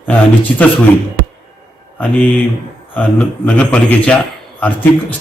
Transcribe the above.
निश्चितच होईल आणि नगरपालिकेच्या आर्थिक.